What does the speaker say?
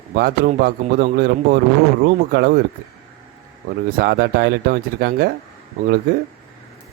Bathroom பார்க்கும்போது உங்களுக்கு ரொம்ப ஒரு ரூமுக்கு அளவு இருக்குது. ஒரு சாதா டாய்லெட்டும் வச்சுருக்காங்க உங்களுக்கு.